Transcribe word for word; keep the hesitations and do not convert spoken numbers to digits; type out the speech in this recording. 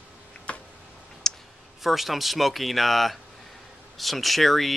First, I'm smoking uh, some cherry.